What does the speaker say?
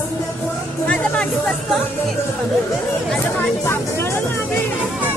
माझ्या मांडीत बसतो. माझ्या मांडीत.